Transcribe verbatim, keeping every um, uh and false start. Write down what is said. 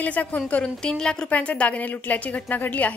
महिलेचा खून करून तीन लाख रुपयांचे दागिने लुटल्याची घटना घडली आहे.